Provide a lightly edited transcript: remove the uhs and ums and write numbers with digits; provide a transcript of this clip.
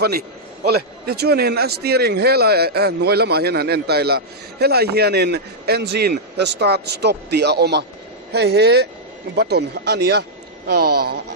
Ani. Ole, tichuanin a steering helai hnuai lamah hian han en ta ila, helai hianin engine start stop tih a awm a, hei hi button a ni a.